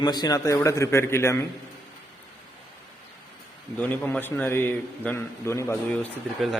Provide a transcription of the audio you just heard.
Machine आता एवढ्याच repair केली आम्ही. दोन्ही पण मशिनरी दोन्ही बाजू व्यवस्थित रिपेअर झाली.